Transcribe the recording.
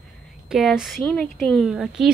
Que é assim, né? Que tem aqui.